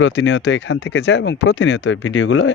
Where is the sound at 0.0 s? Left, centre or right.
Left.